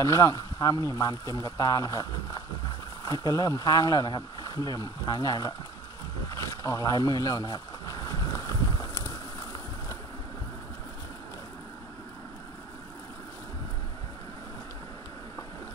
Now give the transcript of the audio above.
พี่น้อง หามื้อนี้มันเต็มกะต่านะครับ นี่ก็เริ่มห่างแล้วนะครับ เริ่มหายากแล้ว ออกหลายมื้อแล้วนะครับ